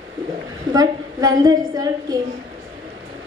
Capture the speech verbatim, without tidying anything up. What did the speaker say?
But when the result came,